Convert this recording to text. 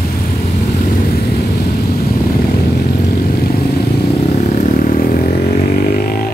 (no speech)